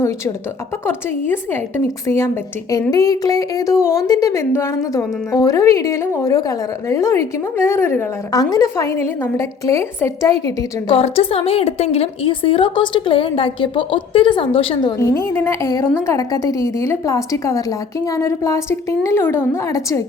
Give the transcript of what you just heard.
ഒഴിച്ചു കൊടുത്തു. അപ്പൊ കുറച്ച് ഈസി ആയിട്ട് മിക്സ് ചെയ്യാൻ പറ്റി. എന്റെ ഈ ക്ലേ ഏതോ ഓന്തിന്റെ ബന്ധുവാണെന്ന് തോന്നുന്നു. ഓരോ വീഡിയോയിലും ഓരോ കളർ, വെള്ളം ഒഴിക്കുമ്പോൾ വേറൊരു കളർ. അങ്ങനെ ഫൈനലി നമ്മുടെ ക്ലേ സെറ്റായി കിട്ടിയിട്ടുണ്ട്. കുറച്ച് സമയം എടുത്തെങ്കിലും ഈ zero cost clay ഉണ്ടാക്കിയപ്പോൾ ഒത്തിരി സന്തോഷം തോന്നി. ഇനി ഇതിനെ എയറൊന്നും കടക്കാത്ത രീതിയിൽ പ്ലാസ്റ്റിക് കവറിലാക്കി ഞാനൊരു പ്ലാസ്റ്റിക് ടിന്നിലൂടെ ഒന്ന് അടച്ചു വെക്കും.